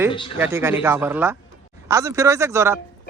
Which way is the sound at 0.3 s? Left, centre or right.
Centre.